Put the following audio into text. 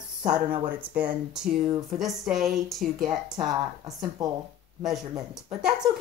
I don't know what it's been for this day to get a simple measurement, but that's okay.